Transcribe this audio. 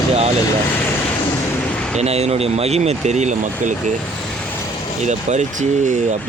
ஆள் இல்லை. ஏன்னா இதனுடைய மகிமை தெரியல மக்களுக்கு. இதை பறித்து அப்படி.